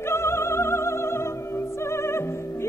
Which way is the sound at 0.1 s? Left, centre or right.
Left.